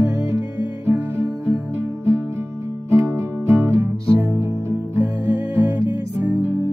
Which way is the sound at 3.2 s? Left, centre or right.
Right.